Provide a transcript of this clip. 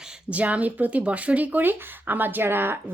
যা আমি প্রতি বছরই করি। আমার যারা